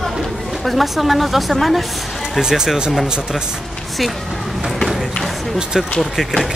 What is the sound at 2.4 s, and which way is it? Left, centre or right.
Speech, centre.